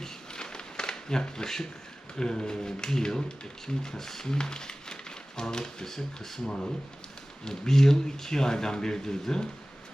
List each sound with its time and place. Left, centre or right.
0.3 s a sound: left
2.1 s speech: left
3.9 s speech: centre
4.3 s speech: left